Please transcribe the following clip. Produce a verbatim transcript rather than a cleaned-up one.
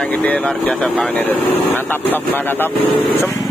Gede luar biasa banget ini. Mantap, top, maka top.